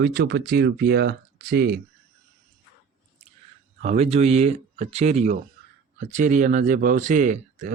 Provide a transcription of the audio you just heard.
2225 રૂપિયા છે. હવે જોઈએ અચેરીઓ. અચેરિયાના જે ભાવ છે તે.